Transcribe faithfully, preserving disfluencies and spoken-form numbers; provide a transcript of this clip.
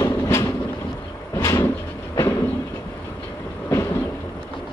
(no speech)